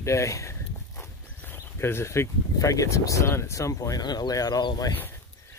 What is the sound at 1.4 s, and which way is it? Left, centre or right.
Speech, left.